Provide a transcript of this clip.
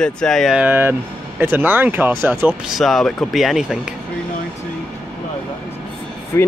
It's a 9-car setup, so it could be anything. 390 low, that isn't it?